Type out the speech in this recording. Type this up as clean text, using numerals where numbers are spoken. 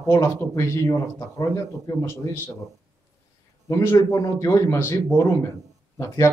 Από όλο αυτό που έχει γίνει όλα αυτά τα χρόνια, το οποίο μας οδήγησε εδώ. Νομίζω λοιπόν ότι όλοι μαζί μπορούμε να φτιάξουμε.